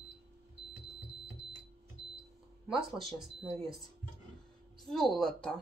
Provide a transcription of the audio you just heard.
Масло сейчас на вес золота.